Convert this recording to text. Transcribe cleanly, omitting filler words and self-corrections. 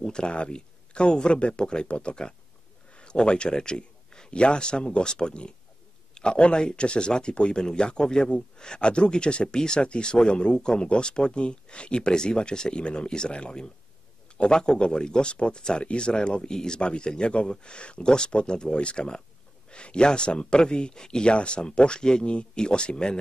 U travi, kao vrbe pokraj potoka. Ovaj će reći: ja sam Gospodnji. A onaj će se zvati po imenu Jakovljevu, a drugi će se pisati svojom rukom Gospodnji i prezivat će se imenom Izraelovim. Ovako govori Gospod, car Izraelov i izbavitelj njegov, Gospod nad vojskama. Ja sam prvi i ja sam posljednji i osim mene.